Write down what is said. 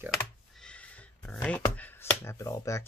Go. All right, snap it all back